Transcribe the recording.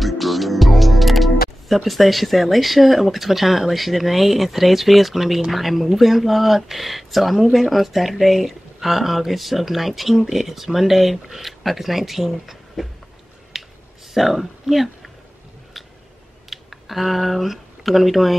What's up, it's Alaysha, and welcome to my channel, Alaysha Danae. And today's video is going to be my move-in vlog. So I move in on Saturday, August of 19th. It is Monday, August 19th. So yeah, I'm going to be doing